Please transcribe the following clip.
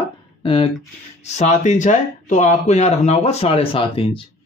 7 inch है तो आपको यहाँ रखना होगा 7.5 इंच।